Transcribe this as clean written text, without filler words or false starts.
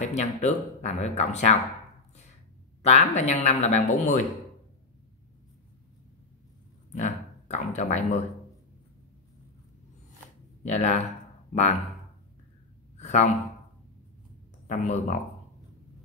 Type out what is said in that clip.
Phép nhân trước, làm phép cộng sau. 8 ta nhân 5 là bằng 40. Nè, cộng cho 70. Vậy là bằng 0 111.